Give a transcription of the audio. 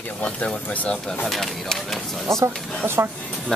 Get one third one for myself, but I'm probably not gonna eat all of it. So I just Okay, that's fine.